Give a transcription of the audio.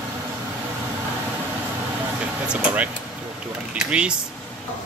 Okay, that's about right. 200 degrees.